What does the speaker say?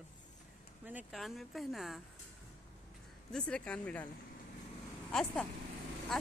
मैंने कान में पहना, दूसरे कान में डाला। आस्था।